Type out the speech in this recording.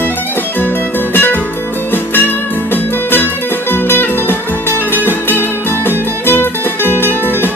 (no speech)